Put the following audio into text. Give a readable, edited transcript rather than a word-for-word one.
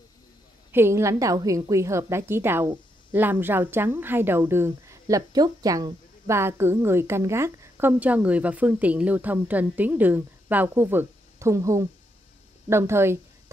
Hiện lãnh đạo huyện Quỳ Hợp đã chỉ đạo làm rào chắn hai đầu đường, lập chốt chặn và cử người canh gác, không cho người và phương tiện lưu thông trên tuyến đường vào khu vực Thung Hung. Đồng thời,